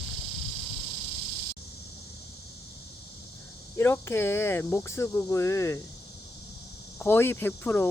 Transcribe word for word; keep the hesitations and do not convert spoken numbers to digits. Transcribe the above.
이렇게 목수국을 거의 백 퍼센트.